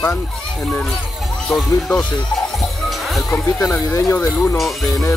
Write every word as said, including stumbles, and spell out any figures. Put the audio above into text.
En el dos mil doce, el convite navideño del uno de enero.